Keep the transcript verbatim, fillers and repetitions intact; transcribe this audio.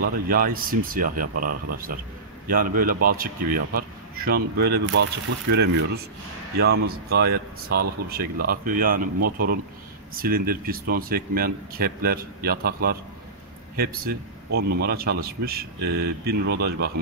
Yağı simsiyah yapar arkadaşlar. Yani böyle balçık gibi yapar. Şu an böyle bir balçıklık göremiyoruz. Yağımız gayet sağlıklı bir şekilde akıyor. Yani motorun silindir, piston, sekmen, kepler, yataklar hepsi on numara çalışmış. Ee, bin rodaj bakımı.